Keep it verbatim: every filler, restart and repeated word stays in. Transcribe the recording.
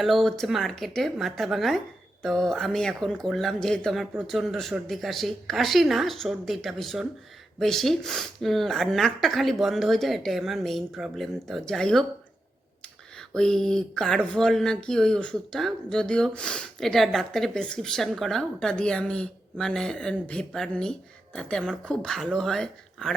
হচ্ছে মার্কেটে মাথাভাঙায়। তো আমি এখন করলাম, যেহেতু আমার প্রচণ্ড সর্দি কাশি, কাশি না সর্দিটা ভীষণ বেশি, আর নাকটা খালি বন্ধ হয়ে যায়, এটাই আমার মেইন প্রবলেম। তো যাই হোক, ওই কার্ভল নাকি ওই ওষুধটা, যদিও এটা ডাক্তারের প্রেসক্রিপশান করা, ওটা দিয়ে আমি মানে ভেপার নিই, তাতে আমার খুব ভালো হয়। আর।